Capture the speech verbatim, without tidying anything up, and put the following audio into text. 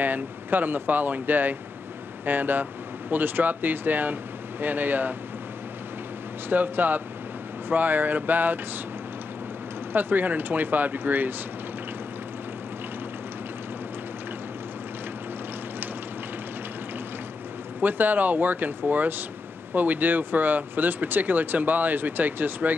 And cut them the following day. And uh, we'll just drop these down in a uh, stovetop fryer at about, about three hundred twenty-five degrees. With that all working for us, what we do for, uh, for this particular timbale is we take just regular